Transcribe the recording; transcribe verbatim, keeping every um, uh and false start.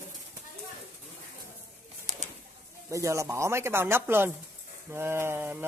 Bây giờ là bỏ mấy cái bao nắp lên. À,